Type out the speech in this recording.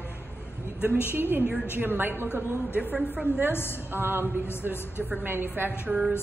The machine in your gym might look a little different from this because there's different manufacturers.